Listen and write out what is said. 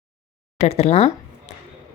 எடுத்துடலாம்.